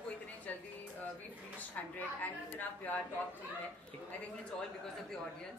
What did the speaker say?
वो इतने जल्दी we reached 100 and इतना प्यार टॉप 3 में, I think it's all because of the audience.